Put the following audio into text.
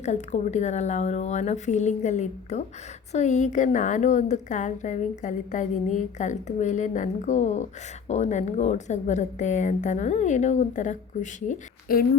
ಕಲ್ತ್ಕೊಬಿಟ್ಟಿದಾರಲ್ಲ ಅವರು ಅನ್ನೋ ಫೀಲಿಂಗಲ್ಲಿತ್ತು. ಸೊ ಈಗ ನಾನು ಒಂದು ಕಾರ್ ಡ್ರೈವಿಂಗ್ ಕಲಿತಾ ಇದ್ದೀನಿ. ಕಲ್ತ ಮೇಲೆ ನನಗೂ ಓಡ್ಸೋಕ್ಕೆ ಬರುತ್ತೆ ಅಂತನೋ ಏನೋ ಒಂಥರ ಖುಷಿ. ಹೆಣ್ಣು.